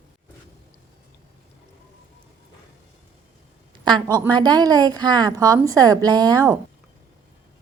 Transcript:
ตักออกมาได้เลยค่ะ พร้อมเสิร์ฟแล้ว